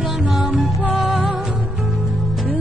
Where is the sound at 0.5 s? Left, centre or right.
Right.